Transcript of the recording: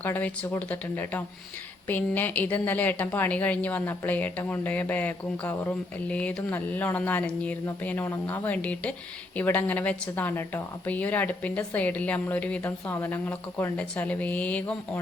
അവിടെ വെച്ച് കൊടുത്തിട്ടുണ്ട് കേട്ടോ. പിന്നെ ഇത് ഇന്നലെ ഏട്ടൻ പണി കഴിഞ്ഞ് വന്നപ്പോഴേ ഏട്ടൻ കൊണ്ടുപോയ ബാഗും കവറും എല്ലേതും നല്ലോണം നനഞ്ഞിരുന്നു. അപ്പോൾ ഞാൻ ഉണങ്ങാൻ വേണ്ടിയിട്ട് ഇവിടെ അങ്ങനെ വെച്ചതാണ് കേട്ടോ. അപ്പോൾ ഈ ഒരു അടുപ്പിന്റെ സൈഡിൽ നമ്മളൊരു വിധം സാധനങ്ങളൊക്കെ കൊണ്ടുവച്ചാൽ വേഗം